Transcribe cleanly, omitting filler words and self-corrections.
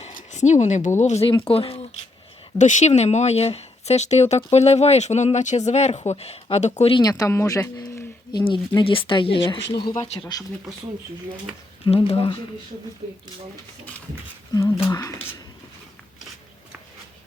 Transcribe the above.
Снігу не було взимку, дощів немає. Це ж ти отак поливаєш, воно наче зверху, а до коріння там може і не дістає. Я ж кожного вечора, щоб не по сонцю ж його. Ну да, Ввечері щоб упитувалося. ну да.